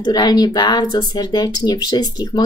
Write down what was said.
Naturalnie bardzo serdecznie wszystkich.